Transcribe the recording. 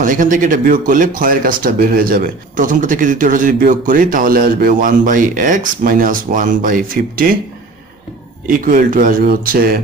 এখান থেকে এটা বিয়োগ করলে ক্ষয়ের কাজটা বের হয়ে যাবে। প্রথমটা থেকে দ্বিতীয়টা যদি বিয়োগ করি তাহলে আসবে 1 by x minus 1 by 50 equal to আসবে হচ্ছে।